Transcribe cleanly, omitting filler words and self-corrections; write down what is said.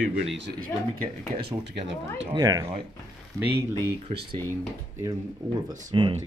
Really is when we get us all together one time, right? Me, Lee, Christine, Ian, all of us, right,